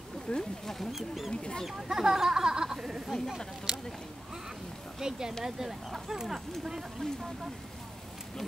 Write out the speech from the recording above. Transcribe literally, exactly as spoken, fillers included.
レイちゃん大丈夫。